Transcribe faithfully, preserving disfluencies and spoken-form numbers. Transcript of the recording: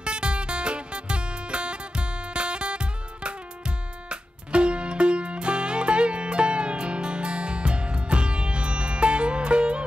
(no speech)